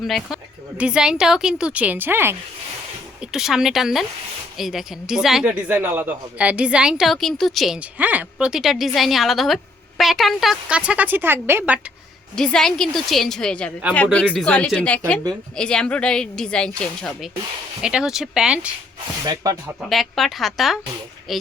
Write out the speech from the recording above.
আমরা এখন ডিজাইনটাও কিন্তু চেঞ্জ। হ্যাঁ, একটু সামনে টান দেন, এই দেখেন ডিজাইন, প্রতিটা ডিজাইন আলাদা হবে। ডিজাইনটাও কিন্তু চেঞ্জ। হ্যাঁ, প্রতিটা ডিজাইনই আলাদা হবে, প্যাটার্নটা কাছাকাছি থাকবে, বাট ডিজাইন কিন্তু চেঞ্জ হয়ে যাবে। Embroidery design change quality দেখেন, থাকবে। এই যে embroidery design change হবে। এটা হচ্ছে pant, back part হাতা, ব্যাক পার্ট হাতা। এই।